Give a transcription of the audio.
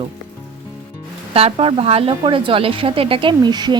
তারপর ভালো করে জলের সাথে এটাকে মিশিয়ে।